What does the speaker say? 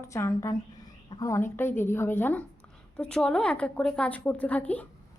চান টান এখন অনেকটাই দেরি হবে জানো তো। চলো এক এক করে কাজ করতে থাকি।